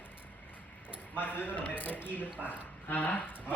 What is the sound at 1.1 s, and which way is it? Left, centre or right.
Speech, left.